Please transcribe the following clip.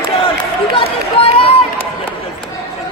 You got this, Ryan!